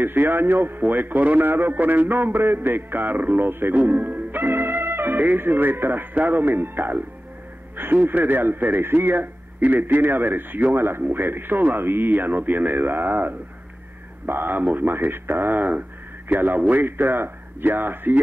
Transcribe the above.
Ese año fue coronado con el nombre de Carlos II. Es retrasado mental, sufre de alferecía y le tiene aversión a las mujeres. Todavía no tiene edad. Vamos, majestad, que a la vuestra ya hacía.